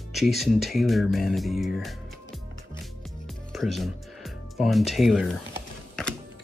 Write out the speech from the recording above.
Jason Taylor, Man of the Year. Prism. Vaughn Taylor.